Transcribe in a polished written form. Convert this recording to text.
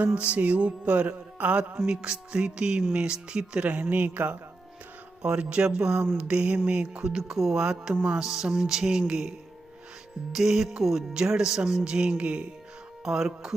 से ऊपर आत्मिक स्थिति में स्थित रहने का। और जब हम देह में खुद को आत्मा समझेंगे, देह को जड़ समझेंगे और खुद।